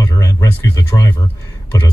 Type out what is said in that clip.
And rescue the driver, but.